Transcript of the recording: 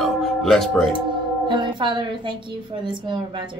Let's pray. Heavenly Father, thank you for this meal we're about to